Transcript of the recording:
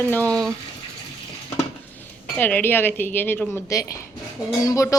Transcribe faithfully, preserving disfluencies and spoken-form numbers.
Ready ಆಗೈತೆ. ಈಗೇನಿದ್ರು ಮುದ್ದೆ ಉಣ್ಬಿಟ್ಟು.